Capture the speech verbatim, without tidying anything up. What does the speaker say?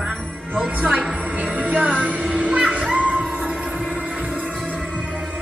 Hold tight, here we go.